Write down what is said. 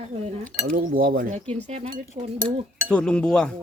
เลยนะ เอาลุงบัวบ่เนี่ย เสือกินแซ่บนะทุกคนดู สูตรลุงบัว